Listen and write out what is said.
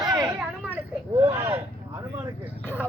அனுமானுக்கு. ஓ, அனுமானுக்கு.